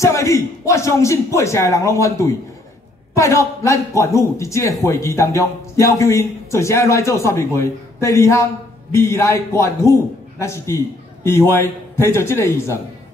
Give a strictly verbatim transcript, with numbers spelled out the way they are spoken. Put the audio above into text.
接会起？我相信八成的人拢反对。拜托，咱县府伫这个会议当中，要求𪜶随时爱来做说明会。第二项，未来县府若是伫议会提著这个预算。